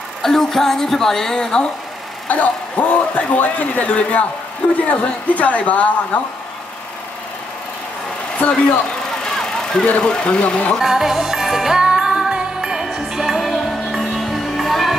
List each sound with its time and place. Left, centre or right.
0.2 s a woman's voice: centre
2.2 s a woman's voice: left
8.4 s a woman's voice: left
9.2 s vehicle: centre
9.8 s a woman's voice: left
10.8 s music: centre